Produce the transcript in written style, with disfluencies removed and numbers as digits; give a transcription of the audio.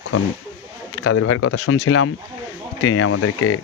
এখন কাদের ভাইয়ের কথা শুনছিলাম, তিনি আমাদেরকে।